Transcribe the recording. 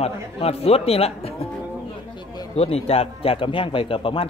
ฮอดสุดนี่ละ สุดนี่จากกำแพงไปก็ประมาณ